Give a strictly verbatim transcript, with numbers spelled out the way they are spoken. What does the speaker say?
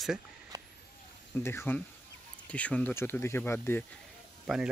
দেখুন কি সুন্দর চতুর্দিকে বাঁধ দিয়ে পানি।